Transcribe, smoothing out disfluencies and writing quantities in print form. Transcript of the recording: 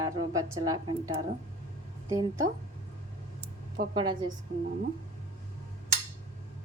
బచ్చలాకు అంటారు. దీంతో పకోడా చేసుకున్నాము.